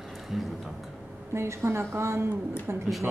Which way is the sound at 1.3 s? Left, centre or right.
Right.